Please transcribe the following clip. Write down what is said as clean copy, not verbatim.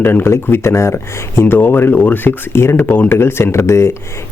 ரன்களை குவித்தனர். இந்த ஓவரில் ஒரு சிக்ஸ், 2 பவுண்டரிகள் சென்றது.